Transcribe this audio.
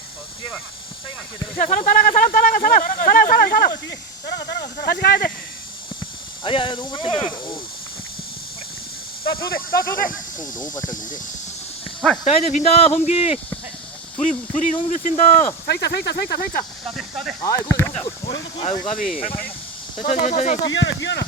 뒤에만. 사이만 뒤에 내려. 자, 사람 따라가, 사람 따라가, 사람, 사람, 사람, 사람. 뒤에 따라가, 따라가. 다시 가야 돼. 아니야, 아니야, 너무 바짝이야. 나 줘도 돼. 나 줘도 돼. 친구 너무 바짝인데. 사이드 빈다, 범기. 둘이 너무 겹친다. 서 있자, 서 있자, 서 있자, 서 있자. 나 돼, 나 돼. 아, 이거 너무 아이고, 까비. 천천히, 천천히. 뒤에 하나, 뒤에 하나.